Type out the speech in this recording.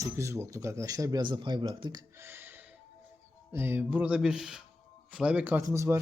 800 voltluk arkadaşlar. Biraz da pay bıraktık. Burada bir flyback kartımız var.